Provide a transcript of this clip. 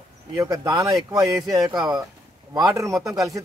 ఈ యొక్క దానా ఎక్కువ వేసి ఆ యొక్క వాటర్ మొత్తం కలిసి.